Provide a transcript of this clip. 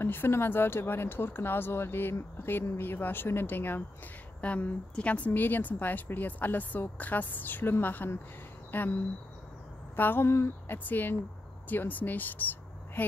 Und ich finde, man sollte über den Tod genauso reden wie über schöne Dinge. Die ganzen Medien zum Beispiel, die jetzt alles so krass schlimm machen. Warum erzählen die uns nicht, hey,